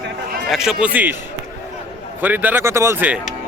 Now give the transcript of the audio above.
125। খরিদ্দাররা কত বলছে?